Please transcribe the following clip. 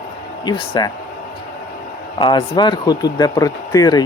І все. А зверху тут, де протири.